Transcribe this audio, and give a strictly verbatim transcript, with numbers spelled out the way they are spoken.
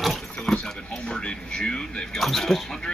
The Phillies haven't homered in June. They've got now a hundred.